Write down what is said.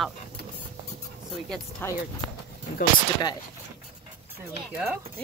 Out. So he gets tired and goes to bed. There we go.